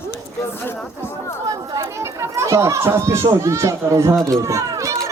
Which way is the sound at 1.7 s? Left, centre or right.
Right.